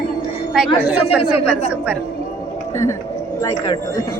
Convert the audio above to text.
Like super super super like.